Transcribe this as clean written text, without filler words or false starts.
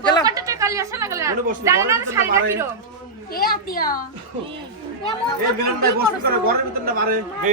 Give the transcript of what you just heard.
কত টাকা লিয়ে আসা লাগলা জানি না শাড়িটা কিরকম। এ আতিয়া। এই মিলন ভাই বসতে করে ঘরের ভিতর না বারে।